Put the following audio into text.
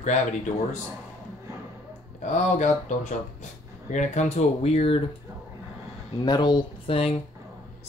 Gravity doors. Oh god, don't jump. You're going to come to a weird metal thing.